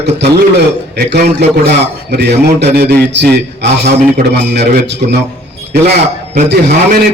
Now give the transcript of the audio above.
తల్లుల అకౌంట్ లో కూడా మరి అమౌంట్ అనేది ఇచ్చి ఆ హామీని కూడా మనం నెరవేర్చుకున్నాం. ఇలా ప్రతి హామీని.